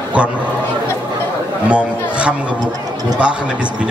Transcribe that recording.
Kon moom xam nga bu baax na bis bi.